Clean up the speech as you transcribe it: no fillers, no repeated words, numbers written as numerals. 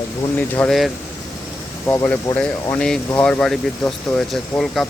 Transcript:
ঘূর্ণিঝড়ের কবলে পড়ে অনেক ঘর বাড়ি বিধ্বস্ত হয়েছে। কলকাতা।